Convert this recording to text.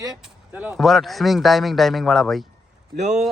ચલો. બરાબર, swing timing timing વાળા ભાઈ. લો.